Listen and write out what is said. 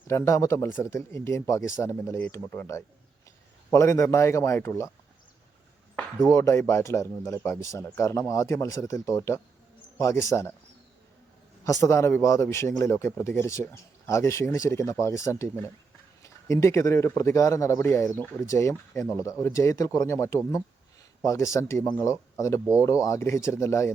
രണ്ടാമത്തെ മത്സരത്തിൽ ഇന്ത്യയും പാകിസ്ഥാനും ഇന്നലെ ഏറ്റുമുട്ടുകയുണ്ടായി. വളരെ നിർണായകമായിട്ടുള്ള do or die ബാറ്റിലായിരുന്നു ഇന്നലെ പാകിസ്ഥാന്. കാരണം ആദ്യ മത്സരത്തിൽ തോറ്റ പാകിസ്ഥാന് ഹസ്തദാന വിവാദ വിഷയങ്ങളിലൊക്കെ പ്രതികരിച്ച് ആകെ ക്ഷീണിച്ചിരിക്കുന്ന പാകിസ്ഥാൻ ടീമിന് ഇന്ത്യക്കെതിരെ ഒരു പ്രതികാര നടപടിയായിരുന്നു ഒരു ജയം എന്നുള്ളത്. ഒരു ജയത്തിൽ കുറഞ്ഞ മറ്റൊന്നും പാകിസ്ഥാൻ ടീമങ്ങളോ അതിന്റെ ബോർഡോ ആഗ്രഹിച്ചിരുന്നില്ല.